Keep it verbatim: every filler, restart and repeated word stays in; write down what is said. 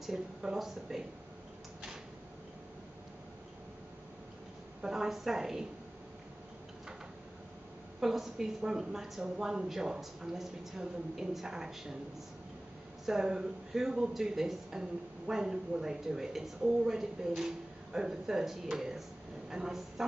Philosophy. But I say, philosophies won't matter one jot unless we turn them into actions. So who will do this and when will they do it? It's already been over thirty years, and I